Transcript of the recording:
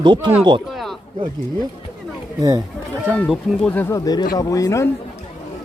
높은 곳 여기, 예, 가장 높은 곳에서 내려다 보이는.